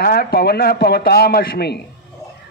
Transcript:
पवन पवतामस्मि।